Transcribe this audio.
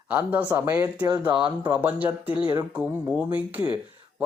அந்த சமயத்தில்தான் பிரபஞ்சத்தில் இருக்கும் பூமிக்கு.